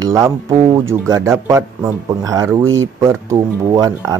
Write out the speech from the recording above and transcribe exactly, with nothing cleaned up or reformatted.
Lampu juga dapat mempengaruhi pertumbuhan.